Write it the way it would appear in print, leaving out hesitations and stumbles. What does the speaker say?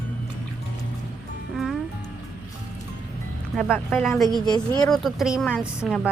Labak pay lang dagiti 0 to 3 months nga.